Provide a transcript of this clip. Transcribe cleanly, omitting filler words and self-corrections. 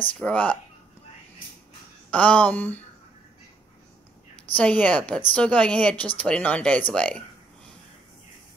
Screw up. So yeah, but still going ahead, just 29 days away.